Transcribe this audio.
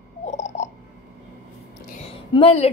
मैं।